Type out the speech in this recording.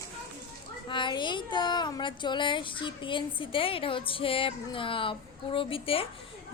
আর এই তো আমরা চলে এসেছি পিএনসিতে, এটা হচ্ছে পূরবীতে।